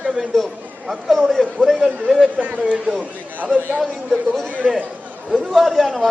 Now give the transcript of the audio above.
வேண்டும், மக்களுடைய குறைகள் நிறைவேற்றப்பட வேண்டும். அதற்காக இந்த தொகுதியிலே பெருவாரியான.